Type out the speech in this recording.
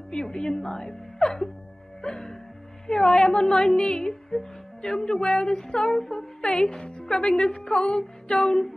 Beauty in life. Here I am on my knees, doomed to wear this sorrowful face, scrubbing this cold stone.